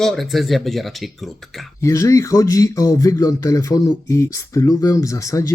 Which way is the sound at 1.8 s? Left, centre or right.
Left.